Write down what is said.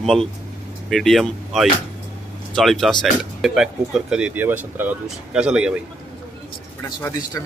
Normal, medium, high, 40-50 side. Pack पुक करके दे दिया भाई संतरा का जूस। कैसा लगा भाई? बड़ा स्वादिष्ट है।